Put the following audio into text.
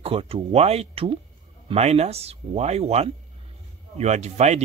Equal to y2 minus y1. You are dividing.